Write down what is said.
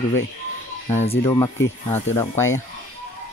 Quý vị. Jido Maki tự động quay.